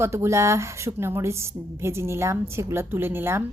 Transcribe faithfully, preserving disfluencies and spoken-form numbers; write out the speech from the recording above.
কতগুলা শুকনো মরিচ ভেজে নিলাম, সেগুলো তুলে নিলাম।